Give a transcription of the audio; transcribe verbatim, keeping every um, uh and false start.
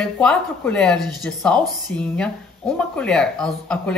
Quatro colheres de salsinha, uma colher, a colher